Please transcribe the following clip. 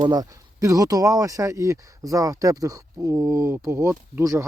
Вона підготувалася і за теплих погод дуже.